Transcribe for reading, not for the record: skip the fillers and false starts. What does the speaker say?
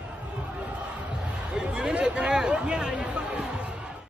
Wait, we didn't shake your hand. Yeah, you fucking.